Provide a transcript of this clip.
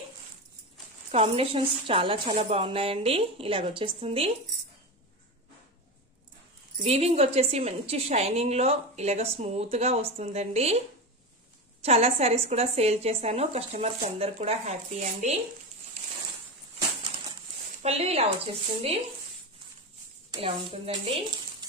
Combinations చాలా చాలా బాగున్నాయండి. ఇలాగ వచ్చేస్తుంది. వీవింగ్ వచ్చేసి మంచి షైనింగ్ లో ఇలాగ స్మూత్ గా వస్తుందండి. చాలా శారీస్ కూడా సేల్ చేశాను, కస్టమర్స్ అందరు కూడా హ్యాపీ అండి. పళ్ళు ఇలా వచ్చేస్తుంది, ఇలా ఉంటుందండి.